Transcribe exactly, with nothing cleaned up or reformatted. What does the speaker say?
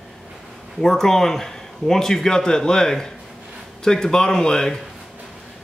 Work on, once you've got that leg, take the bottom leg.